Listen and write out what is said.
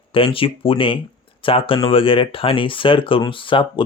त्यांची पुणे, चाकण वगैरे ठाणे सर करून साफ.